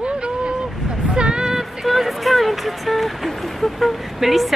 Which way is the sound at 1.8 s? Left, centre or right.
Centre.